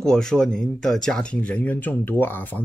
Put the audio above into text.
如果说您的家庭人员众多啊，房。